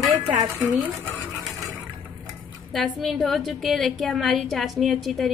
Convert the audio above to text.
चाशनी। 10 मिनट हो चुके हैं। देखिए हमारी चाशनी अच्छी तरीके।